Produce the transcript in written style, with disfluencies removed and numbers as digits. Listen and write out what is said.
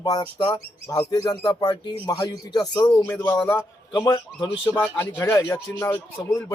बाळगता भारतीय जनता पार्टी महायुतीच्या सर्व उमेदवाराला कमळ, धनुष्यबाण आणि घड्याळ या चिन्हासमोरील.